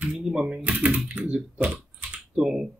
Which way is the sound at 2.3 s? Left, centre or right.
Centre.